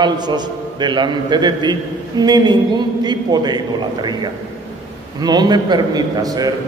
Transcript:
Falsos delante de ti, ni ningún tipo de idolatría. No me permita ser